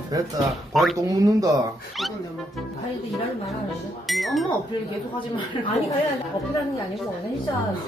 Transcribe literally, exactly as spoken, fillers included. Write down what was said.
됐다. 발에 똥 묻는다. 아니, 근데 일하지 말라는데. 아니, 엄마 어필 계속 하지 말고. 아니, 아니, 어필하는 게 아니고, 나 진짜.